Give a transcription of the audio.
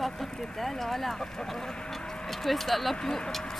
Anche te, Lola. E questa è la più.